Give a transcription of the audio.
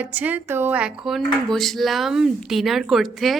আছে, তো এখন বসলাম ডিনার করতে।